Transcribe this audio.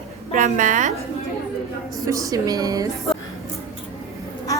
Ramen, sushimiz.